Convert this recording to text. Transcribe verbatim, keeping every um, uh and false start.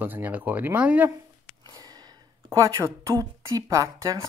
Segnale cuore di maglia. Qua c'ho tutti i patterns.